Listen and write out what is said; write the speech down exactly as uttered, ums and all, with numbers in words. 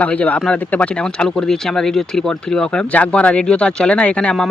হয়ে যাবে। আপনারা দেখতে পাচ্ছেন এখন চালু করে দিয়েছি আমরা radio three point three F M. জাগমারা radio তো আর চলে না এখানে। মামা।